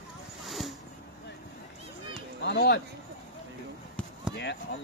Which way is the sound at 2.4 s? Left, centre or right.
Left.